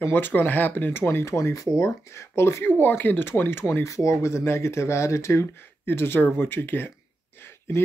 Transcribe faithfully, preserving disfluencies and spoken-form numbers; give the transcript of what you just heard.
And what's going to happen in twenty twenty-four? Well, if you walk into twenty twenty-four with a negative attitude, you deserve what you get. You need